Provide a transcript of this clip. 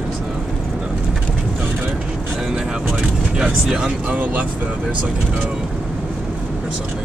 Though. No. Don't they? And then they have like, yeah, see on the left though, there's like an O or something.